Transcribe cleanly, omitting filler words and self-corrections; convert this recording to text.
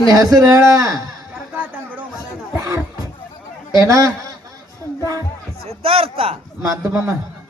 ನಿನ್ನ ಹೆಸರು ಹೇಳ. ಏನ? ಸಿದ್ಧಾರ್ಥ. ಮಾತು ಮಾಮ.